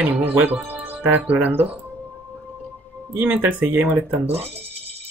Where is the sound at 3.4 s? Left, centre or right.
Right.